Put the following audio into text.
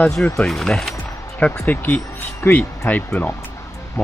70というね、比較的低いタイプの。